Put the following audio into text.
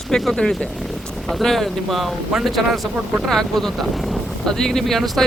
ಬೇಕು ಅಂತ ಹೇಳಿದ್ದೆ. ಅಂದರೆ ನಿಮ್ಮ ಮಣ್ಣು ಚೆನ್ನಾಗಿ ಸಪೋರ್ಟ್ ಕೊಟ್ಟರೆ ಆಗ್ಬೋದು ಅಂತ. ಅದು ಈಗ ನಿಮಗೆ ಅನಿಸ್ತಾ.